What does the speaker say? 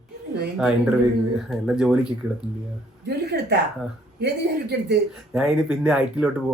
ആ ഇന്റർവ്യൂ എന്നെ ജോലിക്കൊക്കെ ഇടത്തില്ല. ജോലിക്കെടുത്താ? ഏത് ജോലിക്കെടുത്ത്? ഞാൻ ഇനി പിന്നെ ഐടിയിലോട്ട്.